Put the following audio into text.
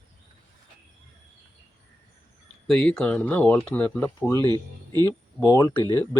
ഈ കാണുന്ന ഓൾട്ടർനേറ്ററിൻ്റെ പുള്ളി ഈ ബോൾട്ടിൽ